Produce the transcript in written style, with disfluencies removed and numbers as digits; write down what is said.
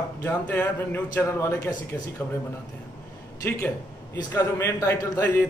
आप जानते हैं फिर न्यूज़ चैनल वाले कैसी कैसी खबरें बनाते हैं, ठीक है। इसका जो मेन टाइटल था ये।